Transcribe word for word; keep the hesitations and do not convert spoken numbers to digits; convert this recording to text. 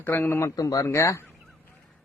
இருக்கிறாங்கன்னு மட்டும் பாருங்க.